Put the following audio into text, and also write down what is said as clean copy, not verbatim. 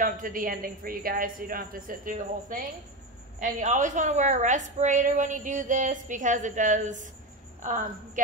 Jump to the ending for you guys so you don't have to sit through the whole thing. And you always want to wear a respirator when you do this because it does get